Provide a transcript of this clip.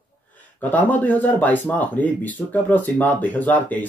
कतारमा 2022मा हुने विश्वकप र चीनमा 2023।